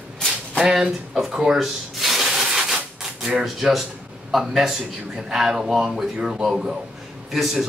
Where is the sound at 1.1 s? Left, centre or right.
Centre.